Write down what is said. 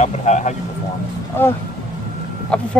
But how you performed? I performed.